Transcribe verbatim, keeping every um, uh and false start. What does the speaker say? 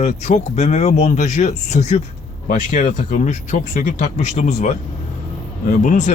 Çok B M W montajı söküp başka yere takılmış, çok söküp takmışlığımız var. Bunun